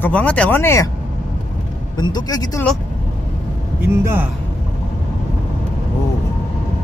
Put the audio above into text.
Cakep banget ya warnanya ya. Bentuknya gitu loh. Indah. Oh.